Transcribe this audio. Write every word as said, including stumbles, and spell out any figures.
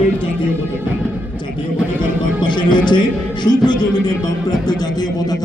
জাতীয় পতাকা। জাতীয় পতাকার বাম পাশে রয়েছে শুভ্র জমিনের বাম প্রান্তে জাতীয় পতাকা।